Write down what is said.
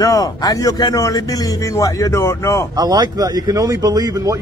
No, and you can only believe in what you don't know. I like that. You can only believe in what